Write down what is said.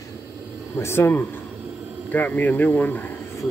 My son got me a new one for